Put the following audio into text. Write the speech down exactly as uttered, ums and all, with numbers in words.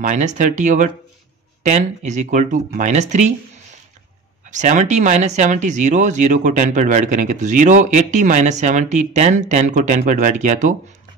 Minus thirty over ten is equal to minus three. Seventy minus seventy zero, zero को ten पर divide करेंगे तो zero, eighty minus seventy ten, ten को ten पर divide किया तो।